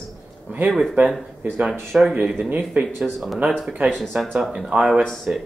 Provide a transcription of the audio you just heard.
I'm here with Ben, who's going to show you the new features on the Notification Center in iOS 6.